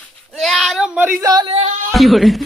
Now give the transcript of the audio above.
લે, અરે મરી જા લે.